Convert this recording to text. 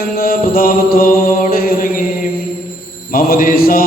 നിന്ന് പ്രതാപത്തോടെ ഇറങ്ങി മാമോദീസ.